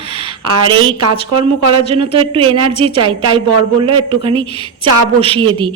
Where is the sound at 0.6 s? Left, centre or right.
Centre.